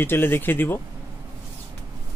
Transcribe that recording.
ডিটেলে দেখিয়ে দিব।